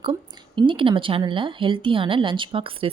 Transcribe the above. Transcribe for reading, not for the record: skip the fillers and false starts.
இன்றைக்கி நம்ம சேனலில் ஹெல்த்தியான லஞ்ச் பாக்ஸ்.